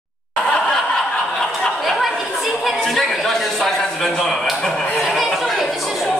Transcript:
没问题，今天可能就要先摔30分钟，有没有？今天重点就是说。